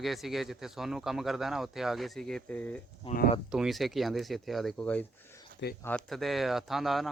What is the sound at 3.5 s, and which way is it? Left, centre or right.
A man's voice, centre.